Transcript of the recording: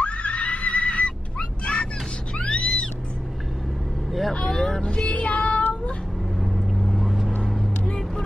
We're down the street. Yeah, we down the street.